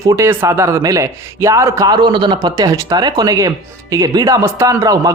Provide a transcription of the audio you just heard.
Footage ಆಧಾರದ ಮೇಲೆ ಯಾರು ಕಾರು ಅನ್ನೋದನ್ನು ಪತ್ತೆ ಹಚ್ಚುತ್ತಾರೆ. ಕೊನೆಗೆ ಹೀಗೆ ಬೀಡಾ ಮಸ್ತಾನ್ ರಾವ್.